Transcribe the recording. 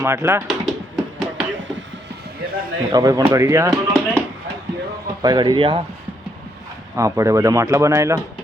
માટલા મોટા ભાઈ પણ કરી રહ્યા, પપ્પાએ કરી રહ્યા. હા, પડે બધા માટલા બનાવેલા.